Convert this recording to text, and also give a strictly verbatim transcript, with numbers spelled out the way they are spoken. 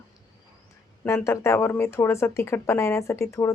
नंतर त्यावर मी थोडंसं तिखटपणा येण्यासाठी थोडं.